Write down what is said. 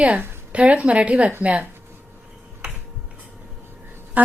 ठळक मराठी बातम्या.